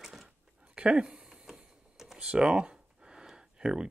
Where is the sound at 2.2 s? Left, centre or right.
Right.